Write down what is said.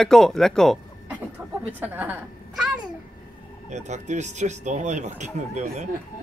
Let go, let go. 털 뽑았잖아. 야, 닭들이 스트레스 너무 많이 받겠는데 오늘?